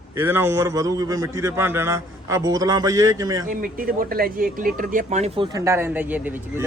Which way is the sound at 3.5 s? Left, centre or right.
Right.